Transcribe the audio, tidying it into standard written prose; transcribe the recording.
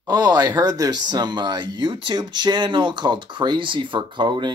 Oh, I heard there's some YouTube channel called Crazy for Coding.